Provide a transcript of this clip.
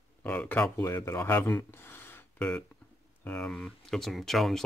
A couple there that I haven't, but got some challenge